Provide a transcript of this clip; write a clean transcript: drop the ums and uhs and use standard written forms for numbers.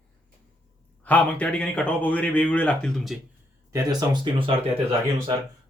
हा, मग त्या ठिकाणी कट ऑफ वगैरे वेगवेगळे लागतील तुमचे, त्या त्या संस्थेनुसार, त्या त्या जागेनुसार.